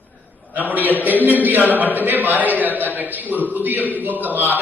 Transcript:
நம்முடைய தென்னிந்தியாவில் மட்டுமே பாரதிய ஜனதா கட்சி ஒரு புதிய துவக்கமாக.